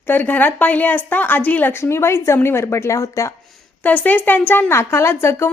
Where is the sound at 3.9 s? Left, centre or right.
Left.